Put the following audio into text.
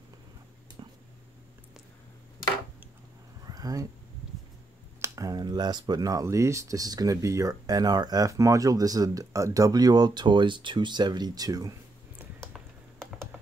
Right. And last but not least, this is going to be your NRF module. This is a WLtoys 272.